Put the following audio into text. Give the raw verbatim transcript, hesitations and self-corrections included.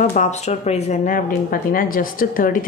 Pop store price என்ன அப்படின்னு பார்த்தீங்கன்னா ஜஸ்ட்டு தேர்ட்டி.